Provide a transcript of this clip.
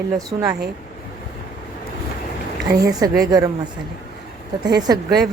लसूण आहे आणि हे सगळे गरम मसाले. तर आता हे सगळे.